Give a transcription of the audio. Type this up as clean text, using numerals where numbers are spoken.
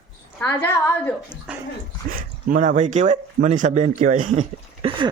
હા, જાઓ, આવજો. મના ભાઈ કહેવાય, મનીષા બેન કહેવાય.